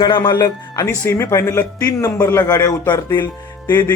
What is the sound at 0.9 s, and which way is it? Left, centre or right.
Speech, left.